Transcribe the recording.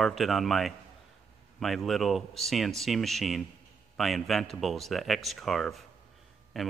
Carved it on my little CNC machine by Inventables, the X-Carve. And